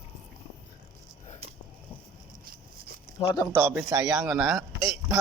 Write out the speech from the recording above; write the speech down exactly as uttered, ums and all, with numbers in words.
พ่อต้องต่อเป็นสายยางก่อนนะ เอ้ย